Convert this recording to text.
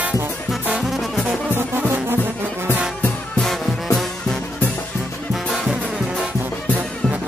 (no speech)